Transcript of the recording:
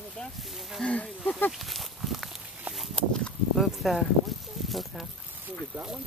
Move that. Move that. Get that one.